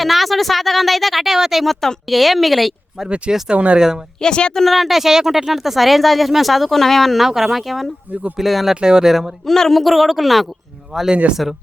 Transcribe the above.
నాసుడు సాతగంద అయితే కట్టే పోతాయి మొత్తం, ఇక ఏం మిగిలాయి. మరి మీరు చేస్తూ ఉన్నారు కదా మరి. ఇక చేస్తున్నారంటే చేయకుంటే ఎట్లా అంటే సార్? ఏం చదువు చేసి మేము చదువుకున్నాం, ఏమన్నా నౌకరా మాకేమన్నా? మీకు పిల్లగాళ్ళు అట్లా ఎవరు లేరా మరి? ఉన్నారు ముగ్గురు కొడుకులు నాకు. వాళ్ళు ఏం చేస్తారు?